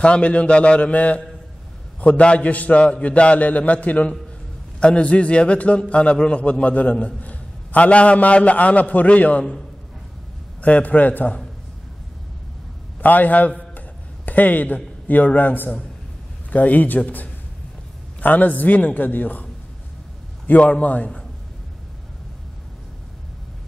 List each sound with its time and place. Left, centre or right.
0.0 s a man's voice: left
4.7 s a man's voice: left
10.6 s a man's voice: left
13.0 s a man's voice: left
18.2 s a man's voice: left